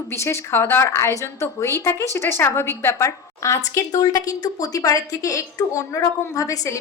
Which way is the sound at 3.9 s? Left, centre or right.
Left.